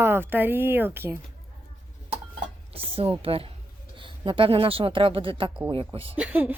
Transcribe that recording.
В тарілки. Супер. Напевно, нашому треба буде таку якусь.